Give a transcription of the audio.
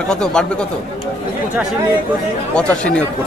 কত বাড়বে? কত? 85 নিয়ত করছি। 85 নিয়ত করছে।